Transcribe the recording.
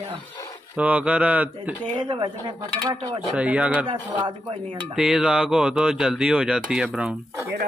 तो अगर तेज हो तो फिर फटाफट हो जाता। सही है, अगर स्वाद कोई नहीं होता। तेज़ आग हो तो जल्दी हो जाती है ब्राउन।